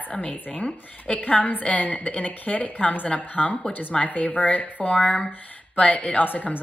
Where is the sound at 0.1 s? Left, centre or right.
Left.